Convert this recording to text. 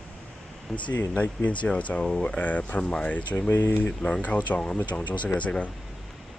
咁黐完 light green 之後就噴埋最尾兩溝撞咁嘅撞棕色嘅色啦。